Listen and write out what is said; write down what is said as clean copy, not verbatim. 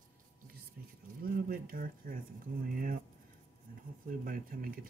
Just make it a little bit darker as I'm going out, and hopefully by the time I get